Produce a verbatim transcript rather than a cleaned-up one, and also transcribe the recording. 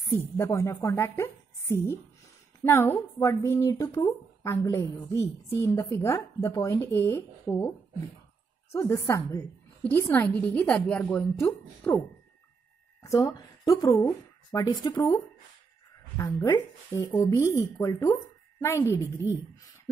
C, the point of contact C. Now what we need to prove? Angle A O B. See in the figure, the point A O B. So this angle, it is ninety degree that we are going to prove. So to prove, what is to prove? Angle A O B equal to ninety degree.